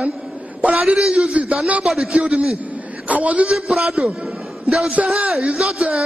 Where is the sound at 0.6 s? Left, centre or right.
Right.